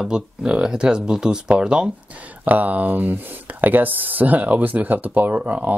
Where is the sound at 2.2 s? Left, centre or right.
Right.